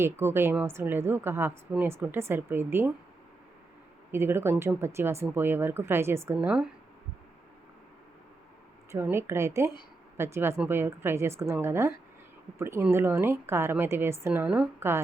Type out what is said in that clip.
ఎక్కువగా ఏం అవసరం లేదు, ఒక హాఫ్ స్పూన్ వేసుకుంటే సరిపోయిద్ది. ఇది కూడా కొంచెం పచ్చి వాసన పోయే వరకు ఫ్రై చేసుకుందాం. చూడండి, ఇక్కడైతే పచ్చి వాసన పోయే వరకు ఫ్రై చేసుకుందాం కదా. ఇప్పుడు ఇందులోనే కారం అయితే వేస్తున్నాను. కారం.